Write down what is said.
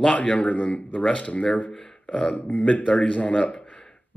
A lot younger than the rest of them. They're mid-30s on up.